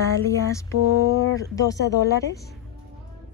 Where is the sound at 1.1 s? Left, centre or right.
Left.